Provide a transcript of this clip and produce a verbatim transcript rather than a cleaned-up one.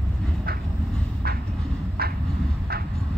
(no speech)